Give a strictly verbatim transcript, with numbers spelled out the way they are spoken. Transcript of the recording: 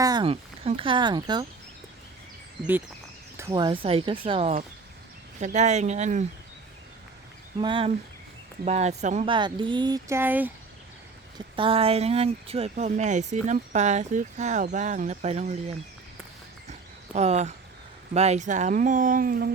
างข้างๆเขา บิดถั่วใส่กระสอบ ก็ได้เงิน มา บาทสองบาทดีใจ จะตายนะคะช่วยพ่อแม่ซื้อน้ำปลาซื้อข้าวบ้างแล้วไปโรงเรียน พอ บ่ายสามโมงโรง